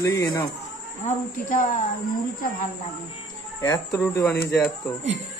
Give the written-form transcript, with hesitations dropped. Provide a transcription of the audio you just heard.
নাও। আমার রুটিটা মুড়িটা ভালো লাগে। এত রুটি বানিয়েছে এত।